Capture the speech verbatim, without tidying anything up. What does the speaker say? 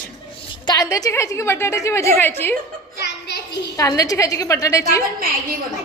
कांद्याची खायची की बटाट्याची भजी खायची? कांद्याची. कांद्याची खायची की बटाट्याची? आपण मॅगी बनवू.